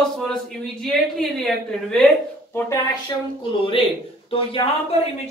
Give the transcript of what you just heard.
Phosphorus immediately reacted with potassium chlorate. तो यहां पर।